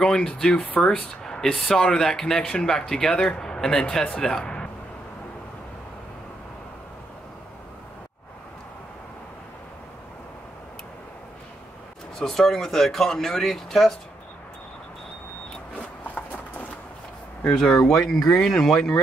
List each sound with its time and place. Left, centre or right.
0.0 s speech: centre
12.2 s speech: centre
17.8 s speech: centre